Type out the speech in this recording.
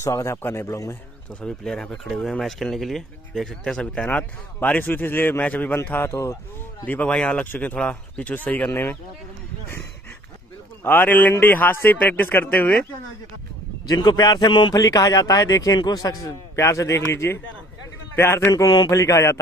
स्वागत है आपका नए ब्लॉग में। तो सभी प्लेयर यहाँ पे खड़े हुए हैं मैच खेलने के लिए, देख सकते हैं सभी तैनात। बारिश हुई थी इसलिए मैच अभी बंद था, तो दीपक भाई यहाँ लग चुके हैं थोड़ा पिच सही करने में। और लिंडी हाथ से ही प्रैक्टिस करते हुए, जिनको प्यार से मूंगफली कहा जाता है, देखिए इनको प्यार से देख लीजिए, प्यार से इनको मूंगफली कहा जाता है।